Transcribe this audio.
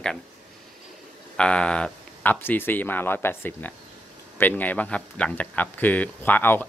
กัน up CC มา 180เนี่ย เป็นไงบ้างครับ หลังจาก up คือความเอา